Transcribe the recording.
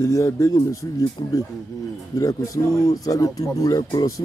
Liɛ be ɲinmɛn su wie kun be. Yɛlɛ kusu sran be tu dulɛ klɔ su.